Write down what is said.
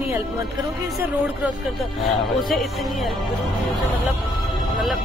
Help मत करो कि इसे रोड क्रॉस करता, उसे इतनी हेल्प करो कि उसे मतलब।